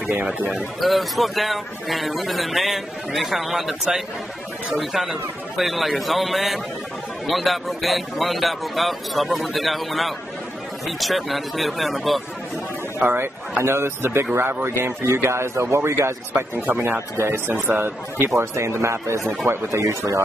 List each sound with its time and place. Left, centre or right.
0.5 s a man's voice: centre
13.0 s a man's voice: right
16.5 s speech: right
18.3 s a man's voice: right
19.2 s speech: right
19.7 s speech: right